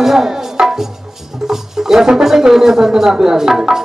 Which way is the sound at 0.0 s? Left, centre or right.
Centre.